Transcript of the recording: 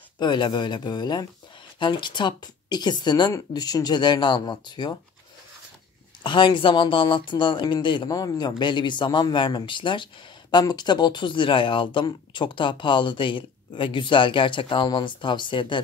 Böyle böyle böyle. Yani kitap ikisinin düşüncelerini anlatıyor. Hangi zamanda anlattığından emin değilim ama bilmiyorum. Belli bir zaman vermemişler. Ben bu kitabı 30 liraya aldım. Çok daha pahalı değil ve güzel. Gerçekten almanızı tavsiye ederim.